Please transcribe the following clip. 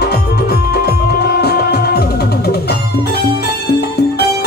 (no speech)